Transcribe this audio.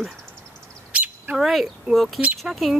All right, we'll keep checking.